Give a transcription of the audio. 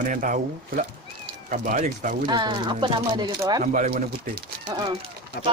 Mana yang tahu pula khabar je, kasi tahu je. Apa nama dia gitu kan? Sambal yang warna putih.